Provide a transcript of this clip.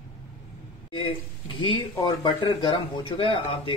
ये घी और बटर गर्म हो चुका है, आप देख।